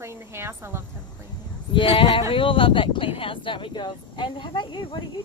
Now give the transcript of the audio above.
Clean the house. I love to have a clean house. Yeah, we all love that clean house, don't we, girls? And how about you? What do you